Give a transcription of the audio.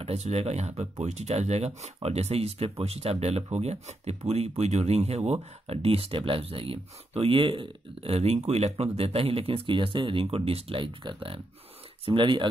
Attach हो जाएगा, यहाँ पर पॉजिटिव चार्ज हो जाएगा और जैसे ही इस पर positive charge develop हो गया तो पूरी की पूरी जो रिंग है वो डीस्टेबलाइज हो जाएगी। तो ये रिंग को इलेक्ट्रॉन तो देता ही, लेकिन इसकी वजह से रिंग को डिस्टेबलाइज करता है। सिमिलरली।